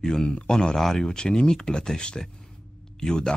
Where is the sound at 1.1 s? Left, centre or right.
Centre.